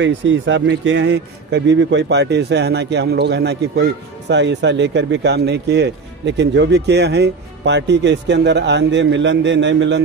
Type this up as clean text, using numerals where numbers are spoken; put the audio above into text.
इसी हिसाब में किए हैं। कभी भी कोई पार्टी से है ना कि हम लोग है ना कि कोई ऐसा ऐसा लेकर भी काम नहीं किए, लेकिन जो भी किए हैं पार्टी के इसके अंदर आन दे, मिलन दे, नहीं मिलन।